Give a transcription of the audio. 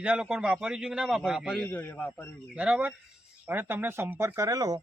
બીજા લોકોને વાપરવી જોઈએ કે ના વાપરવી જોઈએ? વાપરવી જોઈએ, વાપરવી જોઈએ. બરાબર. અને તમને સંપર્ક કરેલો.